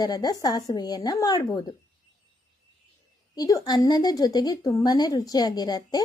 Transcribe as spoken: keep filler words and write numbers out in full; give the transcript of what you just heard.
ಥರದ ಸಾಸಿವೆಯನ್ನು ಮಾಡ್ಬೋದು. ಇದು ಅನ್ನದ ಜೊತೆಗೆ ತುಂಬಾ ರುಚಿಯಾಗಿರತ್ತೆ.